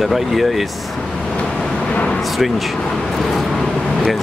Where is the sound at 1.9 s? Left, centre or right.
Left.